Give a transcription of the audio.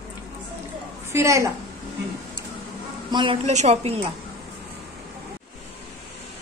फिरायला. मला वाटलं शॉपिंगला.